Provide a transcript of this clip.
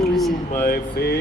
Друзі. My.